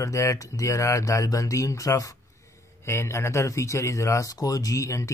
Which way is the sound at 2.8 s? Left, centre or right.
Left.